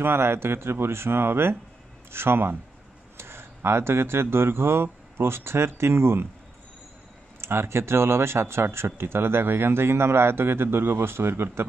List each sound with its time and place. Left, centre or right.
0.0 s speech: right
7.3 s speech: right